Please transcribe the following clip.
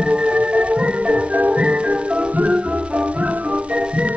(no speech)